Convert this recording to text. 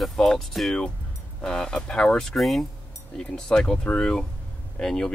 Defaults to a power screen that you can cycle through, and you'll be